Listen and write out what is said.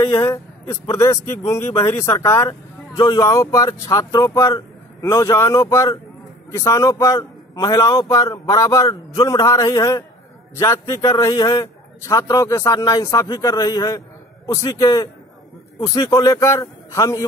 है इस प्रदेश की गूंगी बहरी सरकार जो युवाओं पर, छात्रों पर, नौजवानों पर, किसानों पर, महिलाओं पर बराबर जुल्म ढा रही है, ज्यादती कर रही है, छात्रों के साथ नाइंसाफी कर रही है, उसी को लेकर हम।